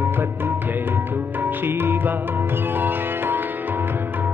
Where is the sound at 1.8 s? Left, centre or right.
Right.